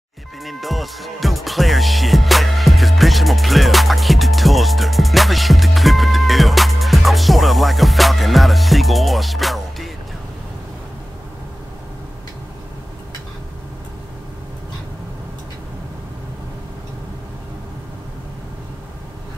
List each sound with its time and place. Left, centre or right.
0.4 s music: centre